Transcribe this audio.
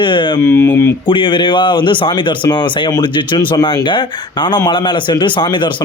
கூடிய விரைவாக வந்து சாமி தரிசனம் செய்ய முடிஞ்சிச்சுன்னு சொன்னாங்க. நானும் மலை மேலே சென்று சாமி தரிசனம்.